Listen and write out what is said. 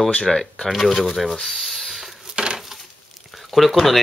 ごしらえ完了でございます。これ今度ね、